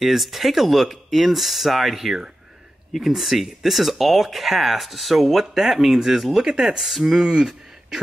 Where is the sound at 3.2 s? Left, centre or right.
Centre.